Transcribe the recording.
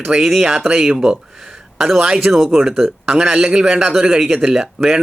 ട്രെയിനിൽ യാത്ര ചെയ്യുമ്പോൾ അത് വായിച്ച് നോക്കും എടുത്ത്. അങ്ങനെ അല്ലെങ്കിൽ വേണ്ടാത്തവർ കഴിക്കത്തില്ല.